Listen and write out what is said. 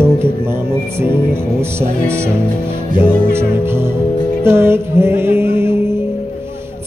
極麻木，只好相信，又再爬得起。